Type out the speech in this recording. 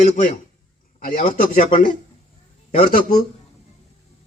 వెళ్ళిపోయాం. అది ఎవరి తప్పు చెప్పండి? ఎవరి తప్పు?